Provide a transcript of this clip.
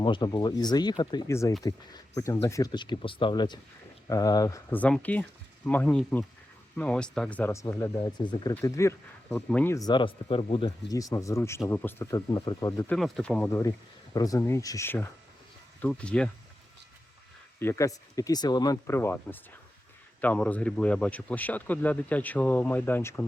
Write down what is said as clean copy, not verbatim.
Можна було і заїхати, і зайти. Потім на фірточки поставлять замки магнітні. Ну, ось так зараз виглядає цей закритий двір. От мені зараз тепер буде дійсно зручно випустити, наприклад, дитину в такому дворі, розуміючи, що тут є якийсь елемент приватності. Там розгрібли, я бачу, площадку для дитячого майданчику.